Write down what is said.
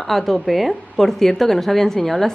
A tope, ¿eh? Por cierto, que no os había enseñado las